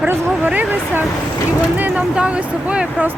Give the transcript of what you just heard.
Розговорилися, і вони нам дали з собою просто.